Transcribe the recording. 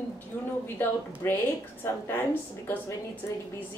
You know, without break sometimes, because when it's very busy.